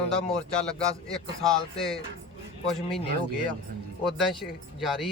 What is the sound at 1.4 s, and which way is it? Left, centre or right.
Speech, centre.